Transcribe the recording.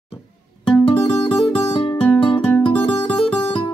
(no speech)